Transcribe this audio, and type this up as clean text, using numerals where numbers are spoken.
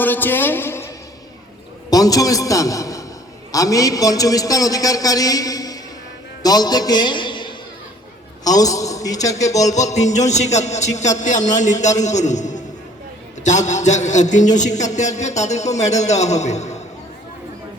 করেছে পঞ্চম স্থান। আমি পঞ্চম স্থান অধিকারকারী দল থেকে হাউস টিচারকে বলবো, তিনজন শিক্ষার্থী আপনারা নির্ধারণ করুন। যা তিনজন শিক্ষার্থী আসবে, তাদেরকেও মেডেল দেওয়া হবে।